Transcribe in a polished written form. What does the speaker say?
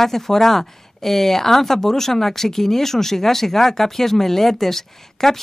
Κάθε φορά αν θα μπορούσαν να ξεκινήσουν σιγά σιγά κάποιες μελέτες, κάποιες